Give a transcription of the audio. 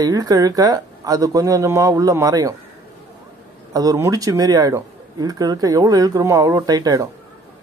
இழுக்க இழுக்க அது கொஞ்சம் கொஞ்சமாக உள்ளே மறையும். அது ஒரு முடிச்சு மாரி ஆகிடும். இழுக்க இழுக்க எவ்வளோ இழுக்கிறோமோ அவ்வளோ டைட் ஆகிடும்.